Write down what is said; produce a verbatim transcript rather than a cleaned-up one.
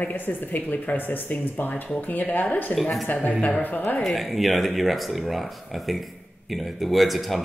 I guess there's the people who process things by talking about it, and that's how they clarify. You know, that you're absolutely right. I think, you know, the words are